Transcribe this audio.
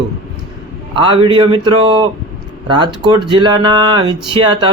આ વિડીયો મિત્રો રાજકોટ જિલ્લાના વિછિયા.